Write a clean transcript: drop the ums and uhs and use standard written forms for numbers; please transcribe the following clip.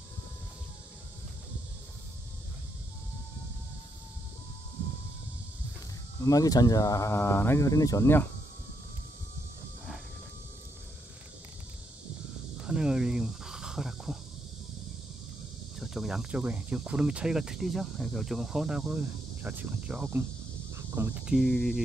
음악이 잔잔하게 흐르니 좋네요. 하늘이 파랗고 저쪽 양쪽에 지금 구름이 차이가 틀리죠? 여기 조금 훤하고 좌측은 조금 검은띠.